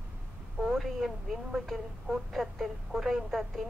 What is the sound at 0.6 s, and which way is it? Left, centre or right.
A woman's voice, centre.